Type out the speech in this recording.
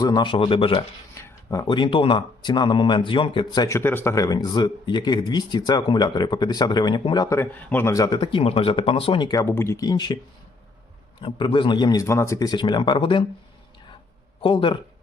Нашого ДБЖ. Орієнтовна ціна на момент зйомки — це 400 гривень, з яких 200 — це акумулятори. По 50 гривень акумулятори. Можна взяти такі, можна взяти Panasonic або будь-які інші. Приблизно ємність 12 тисяч мАч. Холдер.